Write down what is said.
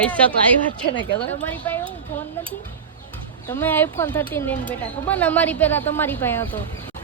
પૈસા તો આવ્યા જ છે ને કે. તમારી પાસે હું ફોન નથી? તમે આઈફોન 13 લઈને બેઠા, ખબર ને? અમારી પહેલા તમારી પાસે હતો.